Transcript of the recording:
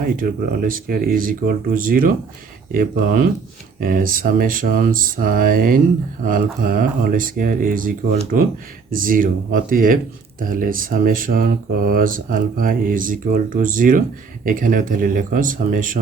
এটার উপরে all square is equal to zero এবং summation sine alpha all square is equal to zero। অতএব তাহলে summation cos alpha is equal to zero। এখানেও তাহলে লেখো সামেশন।